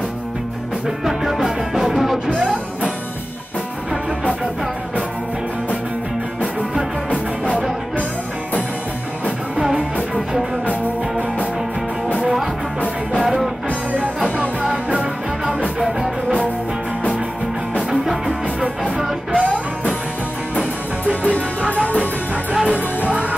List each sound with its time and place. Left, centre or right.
0.8 s music: centre
13.2 s music: centre
14.3 s music: right
19.3 s music: right
21.2 s music: left